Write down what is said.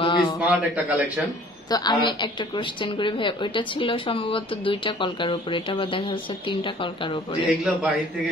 খুবই স্মার্ট একটা কালেকশন। তো আমি একটা কোশ্চেন করি ভাই, ওইটা ছিল সম্ভবত দুইটা কলকার উপরে, এটা আবার দেখা যাচ্ছে তিনটা কলকার উপরে। এগুলো বাহির থেকে।